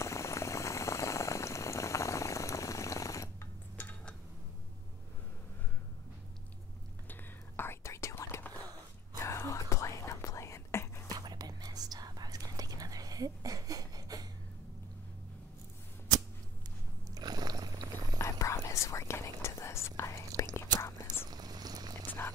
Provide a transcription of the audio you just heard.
Alright, 3, 2, 1, go. No, I'm playing, I'm playing. That would have been messed up. I was gonna take another hit. I promise we're getting to this. I pinky promise. It's not.